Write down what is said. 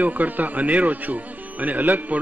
કરતા અનેરો છું અને અલગ પડું.